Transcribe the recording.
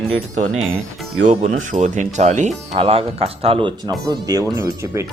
రెండిటితోనే యోబును శోధించాలి. అలాగ కష్టాలు వచ్చినప్పుడు దేవుణ్ణి విడిచిపెట్టి.